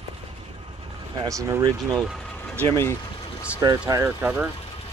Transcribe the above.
Has an original Jimmy spare tire cover.